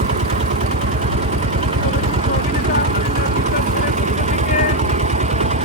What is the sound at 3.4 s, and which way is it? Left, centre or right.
Vehicle, centre.